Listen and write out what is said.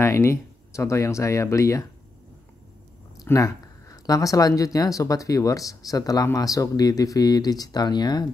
Nah, ini contoh yang saya beli ya. Nah, langkah selanjutnya sobat viewers, setelah masuk di TV digitalnya,